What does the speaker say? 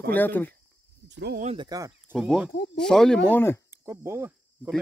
Suculenta, né? Tirou onda, cara. Ficou boa? Sal e limão, né? Ficou boa.